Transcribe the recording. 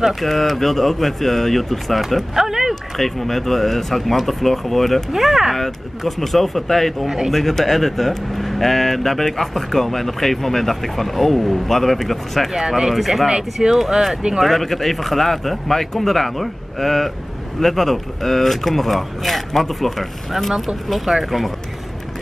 Ik wilde ook met YouTube starten. Oh, leuk! Op een gegeven moment zou ik mantelvlogger worden. Ja! Maar het kost me zoveel tijd om dingen te editen. En daar ben ik achter gekomen. En op een gegeven moment dacht ik van, oh, waarom heb ik dat gezegd? waarom heb ik Ja, nee, het is echt, nee, het is heel ding hoor. Toen heb ik het even gelaten. Maar ik kom eraan hoor. Let maar op. Ik kom nog wel. Ja. Mantelvlogger. Een mantelvlogger. Ik kom nog wel.